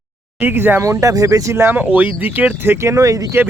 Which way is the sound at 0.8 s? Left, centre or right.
Right.